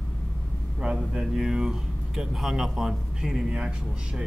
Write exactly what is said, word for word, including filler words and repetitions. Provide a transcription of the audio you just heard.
rather than you getting hung up on painting the actual shape.